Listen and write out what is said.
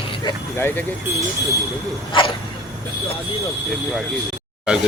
গাড়িটাকে একটু ইয়ে করে দিই নাকি? একটু আগিয়ে।